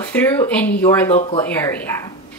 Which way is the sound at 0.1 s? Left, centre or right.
Centre.